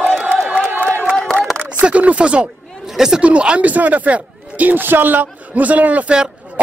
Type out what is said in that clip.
Ce que nous faisons et ce que nous ambitionnons de faire, Inch'Allah, nous allons le faire.